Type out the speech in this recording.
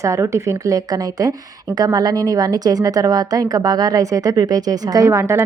టిఫిన్కి లెక్కనైతే. ఇంకా మళ్ళీ నేను ఇవన్నీ చేసిన తర్వాత ఇంకా బగారా రైస్ అయితే ప్రిపేర్ చేశాను. ఇంకా ఈ వంటలు.